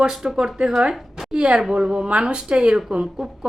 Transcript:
কষ্ট করতে হয়। কি আর বলবো, মানুষটা এরকম খুব।